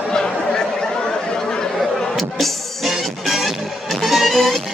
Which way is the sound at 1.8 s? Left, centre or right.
Centre.